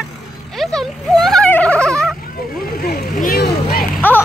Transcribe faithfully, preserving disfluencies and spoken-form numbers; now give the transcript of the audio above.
It's on fire! Oh.